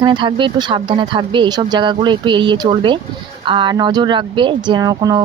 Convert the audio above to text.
এখানে থাকবে একটু সাবধানে থাকবে, এইসব জায়গাগুলো একটু এড়িয়ে চলবে আর নজর রাখবে যেন কোনো।